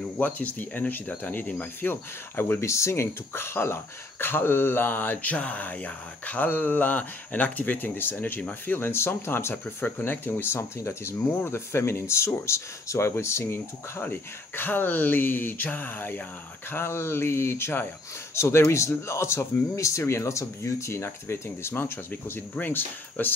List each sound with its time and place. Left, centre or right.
0.2 s speech: left
8.7 s speech: left